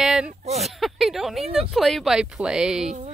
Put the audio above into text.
I don't need the play-by-play.